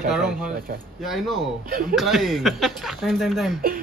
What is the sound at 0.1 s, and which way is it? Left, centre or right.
A man's voice, centre.